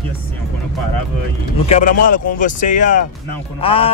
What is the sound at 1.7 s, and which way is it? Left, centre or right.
Speech, centre.